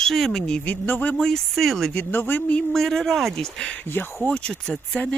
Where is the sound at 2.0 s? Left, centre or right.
Left.